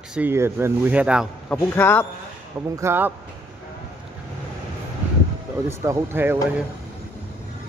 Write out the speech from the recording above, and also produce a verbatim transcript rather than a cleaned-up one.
See it when we head out. ขอบคุณครับขอบคุณครับ So this is the hotel right here.